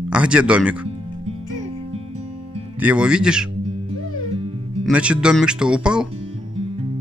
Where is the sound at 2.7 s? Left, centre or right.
Centre.